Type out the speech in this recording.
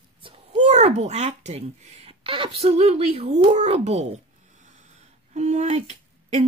It's horrible acting. Absolutely horrible. I'm like, and